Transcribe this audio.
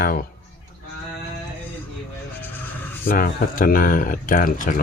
ว ลาวพัฒนาอาจารย์ฉล